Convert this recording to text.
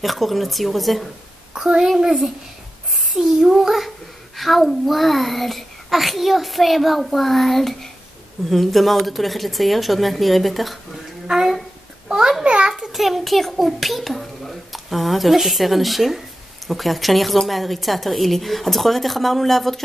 איך קוראים לציור הזה? קוראים לזה ציור ה world, הכי יפה ב world. ומה עוד את הולכת לצייר, שעוד מעט נראה בטח? עוד מעט אתם תראו people. את הולכת לצייר אנשים? אוקיי, אז כשאני אחזור מהריצה תראי לי. את זוכרת איך אמרנו לעבוד?